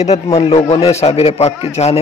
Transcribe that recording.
अकीदतमंद लोगों ने साबिर पाक के चाहने।